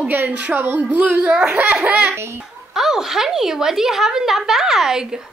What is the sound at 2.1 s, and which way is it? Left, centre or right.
Speech, right.